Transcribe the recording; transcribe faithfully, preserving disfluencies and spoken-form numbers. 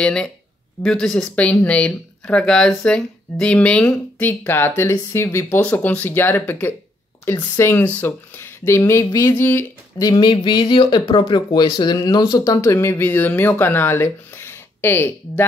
Beauty Space Nail. Ragazze, dimenticateli, sì, vi posso consigliare perché il senso dei miei video, dei miei video è proprio questo, non soltanto dei miei video, del mio canale, è.